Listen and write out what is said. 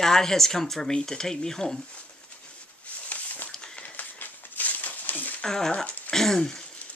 God has come for me to take me home.